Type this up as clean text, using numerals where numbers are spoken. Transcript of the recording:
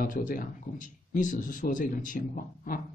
做这样的攻击，你只是说这种情况啊。